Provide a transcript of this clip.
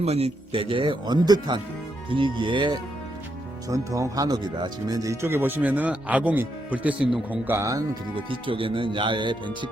할머니 댁에 온 듯한 분위기의 전통 한옥이다. 지금 현재 이쪽에 보시면은 아궁이 불 때 수 있는 공간, 그리고 뒤쪽에는 야외 벤치.